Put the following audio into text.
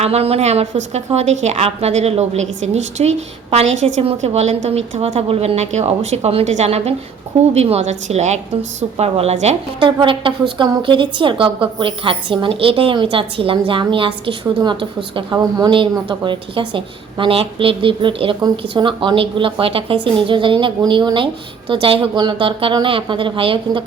আমার মনে হয় আমার ফুচকা খাওয়া দেখে আপনাদেরও লোভ লেগেছে, নিশ্চয়ই পানি এসেছে মুখে। বলেন তো, মিথ্যা কথা বলবেন না কেউ, অবশ্যই কমেন্টে জানাবেন। খুবই মজা ছিল, একদম সুপার বলা যায়। একটার পর একটা ফুচকা মুখে দিচ্ছি আর গপ গপ করে খাচ্ছি। মানে এটাই আমি চাচ্ছিলাম যে আমি আজকে শুধুমাত্র ফুচকা খাবো মনের মতো করে, ঠিক আছে? মানে এক প্লেট দুই প্লেট এরকম কিছু না, অনেকগুলো কয়টা খাইছি নিজেও জানি না, গুনিও নাই। তো যাই হোক, গোনার দরকারও নাই। আপনাদের ভাইয়াও কিন্তু।